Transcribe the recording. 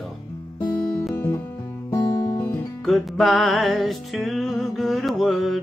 Goodbye's too good a word.